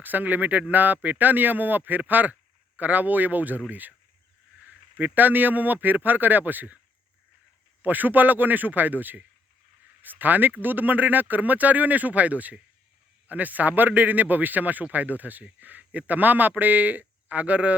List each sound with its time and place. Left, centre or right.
0.0 s a man's voice: right
7.8 s a man's voice: right